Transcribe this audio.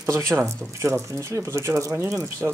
Позавчера, вчера принесли, позавчера звонили, написали.